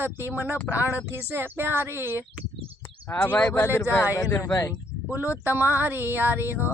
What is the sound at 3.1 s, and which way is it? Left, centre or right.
Speech, left.